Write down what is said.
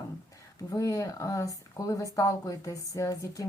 Коли ви сталкуєтесь з якимось